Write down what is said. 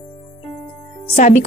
Sabi ko.